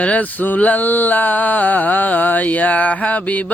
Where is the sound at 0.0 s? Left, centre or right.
Left.